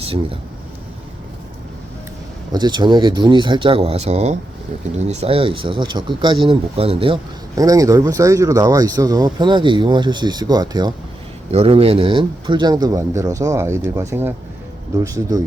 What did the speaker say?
있습니다. 어제 저녁에 눈이 살짝 와서 이렇게 눈이 쌓여 있어서 저 끝까지는 못 가는데요. 상당히 넓은 사이즈로 나와 있어서 편하게 이용하실 수 있을 것 같아요. 여름에는 풀장도 만들어서 아이들과 생활 놀 수도.